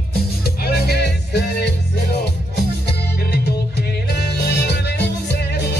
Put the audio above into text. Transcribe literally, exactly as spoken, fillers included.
Ahora que está en el cielo, que recoge el alma de un ser.